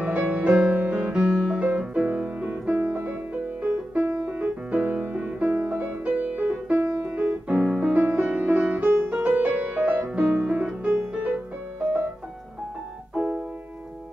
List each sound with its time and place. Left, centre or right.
0.0 s music: right
7.2 s piano: right
8.1 s music: centre
8.7 s music: right; by 11.0 s centre
11.1 s music: right
13.1 s music: right